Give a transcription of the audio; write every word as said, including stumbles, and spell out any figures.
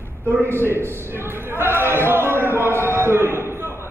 Thirty-six. Asako requires thirty.